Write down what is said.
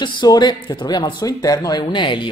Processore che troviamo al suo interno è un Helio.